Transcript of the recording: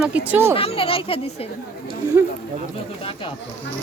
কিছু? সামনে রাইখা দিছেন।